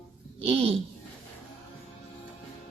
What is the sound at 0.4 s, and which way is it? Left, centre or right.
Speech, right.